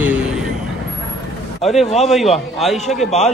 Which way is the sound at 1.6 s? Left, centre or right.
Centre.